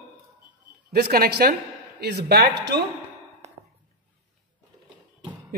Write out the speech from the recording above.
This connection is back to, you